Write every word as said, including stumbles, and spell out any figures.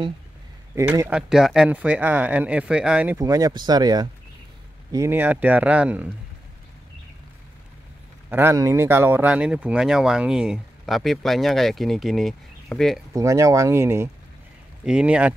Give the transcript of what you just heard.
Ini ada N V A, N E V A ini bunganya besar ya. Ini ada Ran. Ran ini kalau Ran ini bunganya wangi, tapi plannya kayak gini-gini. Tapi bunganya wangi nih. Ini ada.